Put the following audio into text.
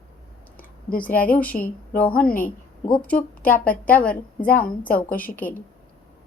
दुसऱ्या दिवशी रोहनने गुपचूप त्या पत्त्यावर जाऊन चौकशी केली.